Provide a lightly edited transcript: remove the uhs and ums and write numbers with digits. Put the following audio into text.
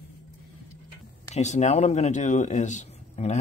Okay, so now what I'm going to do is I'm going to